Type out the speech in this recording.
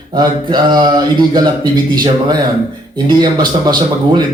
Illegal activities yung mga yan. Hindi yan basta-basta maghuli.